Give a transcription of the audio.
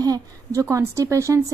है जो कॉन्स्टिपेशन से।